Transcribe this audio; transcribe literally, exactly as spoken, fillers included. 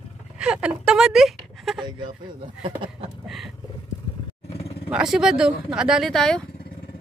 Ang tamad eh. Kaya pa yun ah. Makasibad oh. Nakadali tayo.